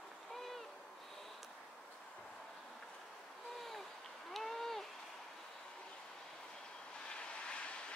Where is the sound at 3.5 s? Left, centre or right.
Centre.